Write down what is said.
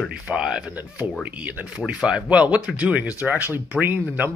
35 and then 40 and then 45. Well, what they're doing is they're actually bringing the number